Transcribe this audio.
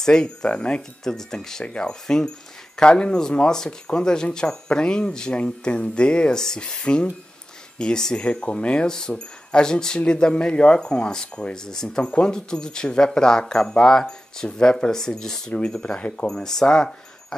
Aceita, né, que tudo tem que chegar ao fim, Kali nos mostra que quando a gente aprende a entender esse fim e esse recomeço, a gente lida melhor com as coisas. Então, quando tudo tiver para acabar, tiver para ser destruído para recomeçar, a